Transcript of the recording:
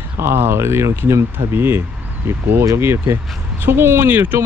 아, 그래도 이런 기념탑이 있고, 여기 이렇게 소공원이 좀.